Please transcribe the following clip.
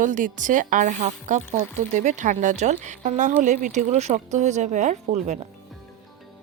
দিচ্ছে আর half cup মতো দেবে ঠান্ডা জল, না হলে পিঠেগুলো শক্ত হয়ে যাবে আর ফুলবে না।